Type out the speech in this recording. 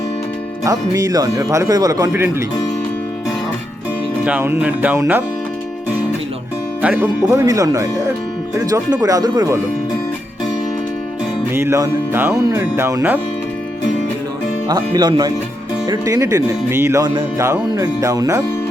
Up, মিলন। ভালো করে বলো, confidently. Down down up. মিলন। আরে ওভাবে মিলন নয়, একটু যত্ন করে আদর করে বলো। মিলন, down down up. মিলন। আহা, মিলন নয়, একটু টেনে টেনে। মিলন, down down up.